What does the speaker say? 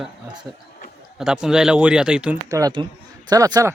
असं आता आपण जायला वरी आता इथून तळातून. चला चला.